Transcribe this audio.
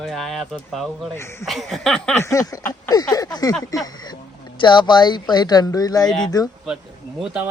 આયા તો પાવું પડે. ચા પાઈ, પછી ઠંડુ લાવી દીધું. હું તમારે.